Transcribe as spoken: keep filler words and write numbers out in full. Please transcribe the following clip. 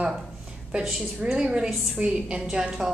Up. But she's really, really sweet and gentle.